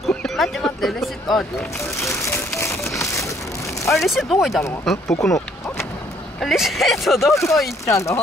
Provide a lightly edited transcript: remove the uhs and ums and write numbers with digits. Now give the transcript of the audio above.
待って待って、レシートあるよ。あれ、レシートどこ行ったの？あ、僕の。レシートどこ行ったの？